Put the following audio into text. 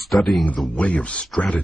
Studying the way of strategy.